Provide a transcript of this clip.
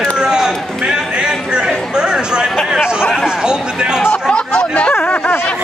Matt and Greg Burns right there, so that's holding it down strong.